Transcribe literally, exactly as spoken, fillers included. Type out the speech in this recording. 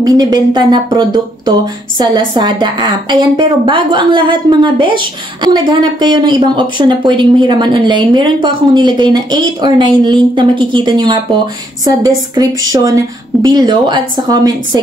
Binibenta na produkto sa Lazada app. Ayan, pero bago ang lahat mga besh, kung naghanap kayo ng ibang option na pwedeng mahiraman online, meron po akong nilagay na eight or nine link na makikita nyo nga po sa description below at sa comment section.